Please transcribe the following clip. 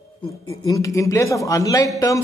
In place of unlike terms,